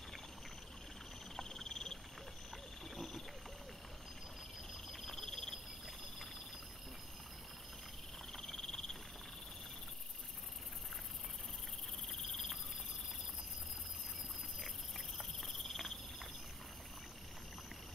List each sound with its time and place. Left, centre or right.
1.3 s frog: centre
2.9 s a sound: centre
4.9 s frog: centre
8.3 s frog: centre
12.1 s cricket: centre
15.1 s cricket: centre